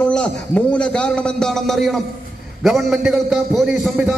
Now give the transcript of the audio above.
മൂല കാരണം എന്താണെന്നറിയണം. ഗവൺമെന്റുകൾക്ക് പോലീസ് സംവിധാനം.